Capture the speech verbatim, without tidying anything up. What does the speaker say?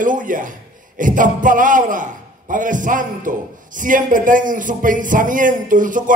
Aleluya. Estas palabras, Padre Santo, siempre estén en su pensamiento, en su corazón.